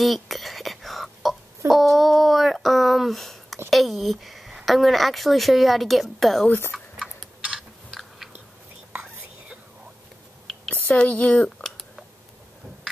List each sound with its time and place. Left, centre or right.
0.0 s whispering: centre
1.7 s a sound: centre
3.7 s speech: centre
6.7 s chewing: centre
10.7 s speech: left